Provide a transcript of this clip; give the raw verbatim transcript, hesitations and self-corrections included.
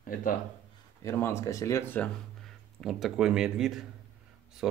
Это германская селекция. Вот такой имеет вид.